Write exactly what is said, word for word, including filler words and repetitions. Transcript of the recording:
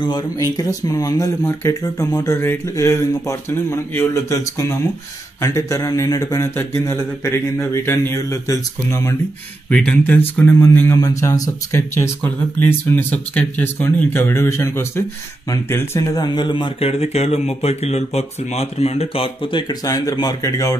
గురువారం. ఇంకరోజు మనం అంగళ్ళ మార్కెట్లో టమాటో రేట్లు ఏ విధంగా పడుతున్నాయి మనం ఈ ఊళ్ళో తెలుసుకుందాము. అంటే ధర నిన్నటిపైన తగ్గిందా లేదా పెరిగిందా వీటన్ని ఈ ఊళ్ళో తెలుసుకుందామండి. వీటిని తెలుసుకునే ముందు ఇంకా మన ఛానల్ సబ్స్క్రైబ్ చేసుకోలేదు, ప్లీజ్ వీటిని సబ్స్క్రైబ్ చేసుకోండి. ఇంకా వీడియో విషయానికి వస్తే మనకు తెలిసిండేది అంగళ్ళ మార్కెట్ కేవలం ముప్పై కిలోల బాక్సులు మాత్రమే అండి. కాకపోతే ఇక్కడ సాయంత్రం మార్కెట్ కాబట్టి.